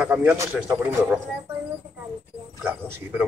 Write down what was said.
Cambiando, se le está poniendo rojo. No lo podemos acariciar. Claro, sí, pero...